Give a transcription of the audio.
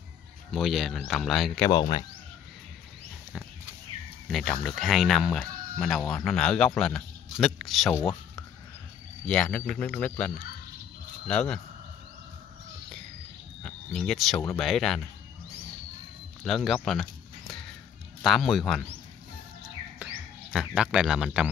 Mua về mình trồng lại cái bồn này. Này trồng được 2 năm rồi, bắt đầu nó nở gốc lên nè, nứt xù á, da nứt nứt nứt nứt lên nè, lớn à. Những vết xù nó bể ra nè, lớn gốc lên nè, 80 hoành. Đất đây là mình trồng.